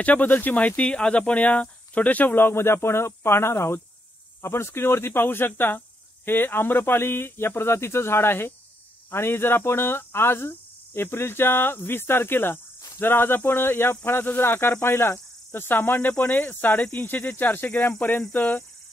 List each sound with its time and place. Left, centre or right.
0.0 s speech: left